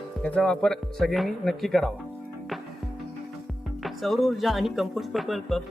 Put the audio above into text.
याचा वापर सगळ्यांनी नक्की करावा. सौर ऊर्जा आणि कंपोस्ट प्रकल्प.